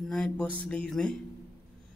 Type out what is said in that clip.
Night bus leave me.